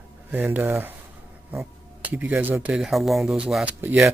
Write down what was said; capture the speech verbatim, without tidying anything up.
And uh, I'll keep you guys updated how long those last. But yeah.